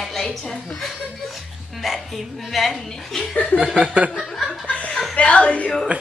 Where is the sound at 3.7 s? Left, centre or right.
Right.